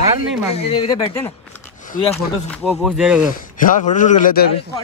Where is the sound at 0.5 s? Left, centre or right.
Centre.